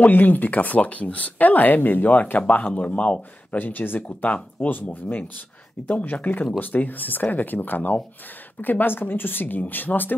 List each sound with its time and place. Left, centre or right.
0.0 s speech: left
2.4 s speech: left
3.5 s speech: left
4.2 s speech: left